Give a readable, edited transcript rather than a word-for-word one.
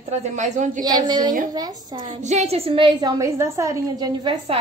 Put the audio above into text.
Trazer mais uma dicasinha. E é meu aniversário. Gente, esse mês é o mês da Sarinha de aniversário.